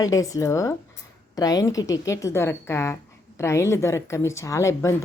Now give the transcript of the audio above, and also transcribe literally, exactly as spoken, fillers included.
హాలిడేస్లో ట్రైన్కి టికెట్లు దొరక్క, ట్రైన్లు దొరక్క మీరు చాలా ఇబ్బంది.